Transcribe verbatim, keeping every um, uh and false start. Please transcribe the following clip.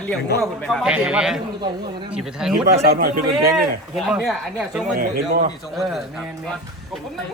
เลี้ยงงัวคุณไหมครับ แค่นี้ ขี่ไปไทย คิดว่าสาวน้อยเป็นแพงนี่ เห็นบ่ เนี่ยอันเนี้ยส่งมา เห็นบ่ ส่งมา เออแมนแมน